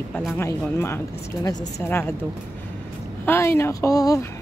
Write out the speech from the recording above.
Pala ngayon, maaga sila nagsasarado. Ay, nako.